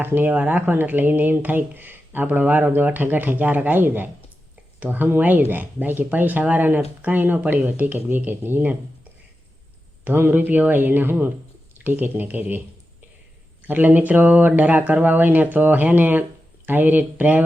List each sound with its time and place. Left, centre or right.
0.0 s speech: right
10.0 s speech: right
13.7 s speech: right